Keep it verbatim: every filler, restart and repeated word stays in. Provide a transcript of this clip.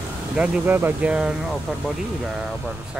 Dan juga bagian over body udah oversize.